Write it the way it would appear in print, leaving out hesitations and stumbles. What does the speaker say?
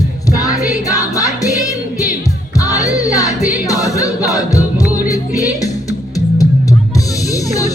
সারে gamma team team, আল্লাহ দে গদ গদ মূর্তি। এই তো।